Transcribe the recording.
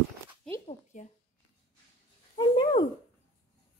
Hey popje. Hallo.